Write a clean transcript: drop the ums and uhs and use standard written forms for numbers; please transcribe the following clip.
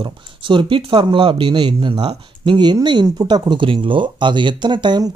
So repeat formula அப்படின்னா என்னென்னா, நீங்கள் என்ன இன்புட்டாக கொடுக்குறீங்களோ அதை எத்தனை டைம்